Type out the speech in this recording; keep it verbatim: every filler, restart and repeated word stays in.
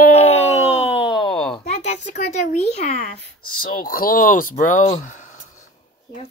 Oh! That, that's the card that we have. So close, bro. Here.